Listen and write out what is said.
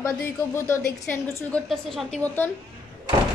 বা দুই কবুতর দেখছেন গোসল করতেছে শান্তি মতন।